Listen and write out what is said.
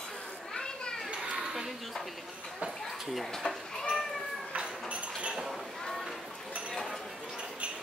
पहले juice P लेंगे। ठीक है।